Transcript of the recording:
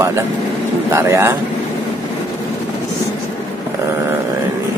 Ada, bentar ya. Ini.